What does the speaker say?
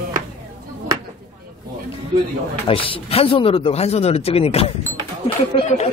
아이씨, 한 손으로 들고 한 손으로 찍으니까.